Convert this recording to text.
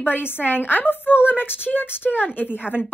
Anybody saying, I'm a full MXTX stan, if you haven't